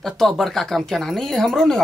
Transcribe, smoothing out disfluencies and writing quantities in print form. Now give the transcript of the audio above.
तऽ तब बड़का काम केना नहीं हमरो नहीं।